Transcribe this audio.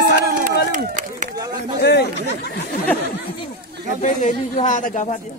Malu. Hey. Kape le ni ju ha ta gaba dia.